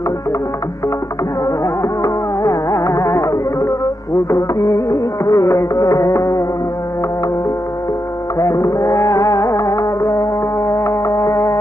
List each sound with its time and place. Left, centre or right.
2.0 s music: left
8.4 s music: left